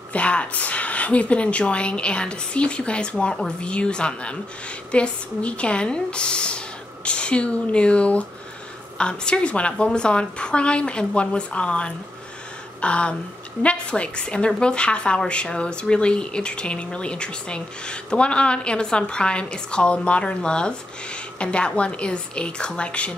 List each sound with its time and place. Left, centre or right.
0.1 s a woman's voice: left